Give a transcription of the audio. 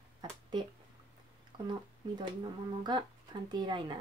あって、この緑のものがパンティーライナー。